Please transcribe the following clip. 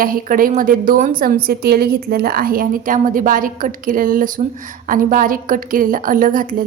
आहे. कढईमध्ये 2 चमचे तेल घेतलेलं आहे आणि त्यामध्ये बारीक कट केलेलं लसूण आणि बारीक कट केलेलं आलं घातलेलं.